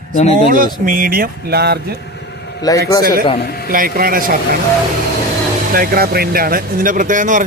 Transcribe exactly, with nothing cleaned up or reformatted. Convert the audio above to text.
Small, medium, large. Lycra ഷർട്ടാണ്. ലൈക്രയുടെ ഷർട്ടാണ്, Lycra print ആണ്. ഇതിന്റെ പ്രത്യേകത എന്ന് പറഞ്ഞാൽ.